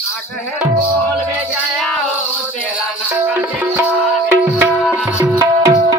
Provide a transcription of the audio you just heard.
आठ बोल बेजाया हो तेरा नाका।